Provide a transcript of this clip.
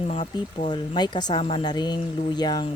Mga people, may kasama na ring luyang.